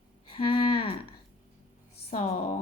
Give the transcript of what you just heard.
5 2